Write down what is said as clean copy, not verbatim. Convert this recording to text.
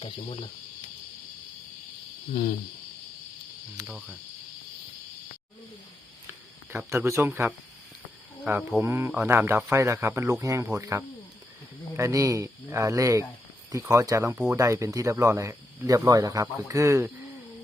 แต่สิหมดละ รอครับ ครับท่านผู้ชมครับ ผมเอาน้ำดับไฟแล้วครับ มันลุกแห้งโพดครับ อันนี้เลขที่ขอจากหลวงปู่ได้เป็นที่เรียบร้อยแล้วเรียบร้อยแล้วครับ ก็คือ